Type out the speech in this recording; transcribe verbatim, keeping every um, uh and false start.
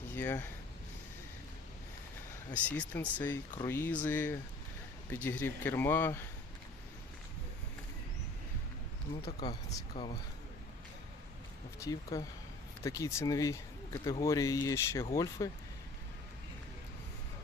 Є assistance и, круїзи, підігрів керма. Ну, така цікава автівка. В такій ціновій категорії є ще гольфи.